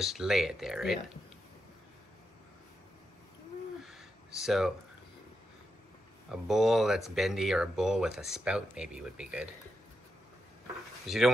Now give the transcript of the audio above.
Just lay it there, right? Yeah. So a bowl that's bendy or a bowl with a spout maybe would be good. Because you don't